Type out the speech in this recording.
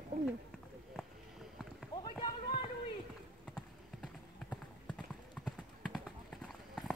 Au mieux. On regarde loin, Louis.